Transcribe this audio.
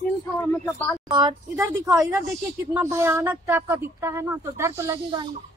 था मतलब बाल। और इधर दिखाओ, इधर देखिए कितना भयानक टाइप का दिखता है ना, तो डर तो लगेगा ही।